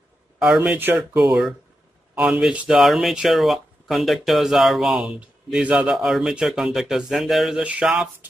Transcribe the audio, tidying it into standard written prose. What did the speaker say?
armature core on which the armature conductors are wound. These are the armature conductors. Then there is a shaft.